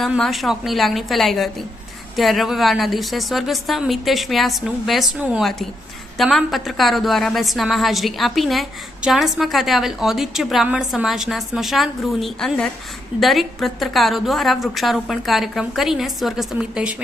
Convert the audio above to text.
ગામમાં શોકની લાગણી ફેલાઈ ગઈ હતી. ત્યારે રવિવારના દિવસે સ્વર્ગસ્થ મિતેશ વ્યાસનું બેસણું હોવાથી તમામ પત્રકારો દ્વારા બેસણામાં હાજરી આપીને ચાણસ્મા ખાતે આવેલ ઔદિચ્ય બ્રાહ્મણ સમાજના સ્મશાન ગૃહની અંદર દરેક પત્રકારો દ્વારા વૃક્ષારોપણ કાર્યક્રમ કરીને સ્વર્ગસ્થ મિતેશ.